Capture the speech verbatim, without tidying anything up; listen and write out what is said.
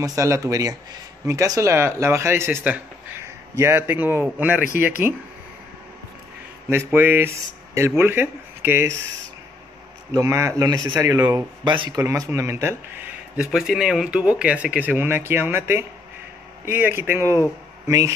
Está la tubería. En mi caso la, la bajada es esta. Ya tengo una rejilla aquí. Después el bulkhead, que es lo más, lo necesario, lo básico, lo más fundamental. Después tiene un tubo que hace que se una aquí a una T. Y aquí tengo, me